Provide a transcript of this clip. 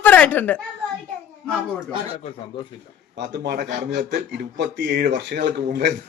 സൂപ്പറായിട്ടുണ്ട്. സന്തോഷമില്ല. പാത്തുമ്മാടെ കാർമ്മികത്തിൽ 27 വർഷങ്ങൾക്ക് മുമ്പേ.